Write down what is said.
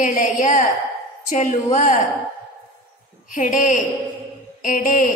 ಗೆಳೆಯ, ಚೆಲುವ, ಹೆಡೆ, ಎಡೆ.